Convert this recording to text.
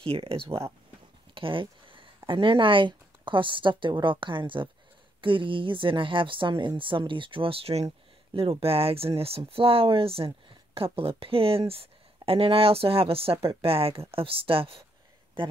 Here as well. Okay, and then I of course stuffed it with all kinds of goodies, and I have some in some of these drawstring little bags, and there's some flowers and a couple of pins, and then I also have a separate bag of stuff that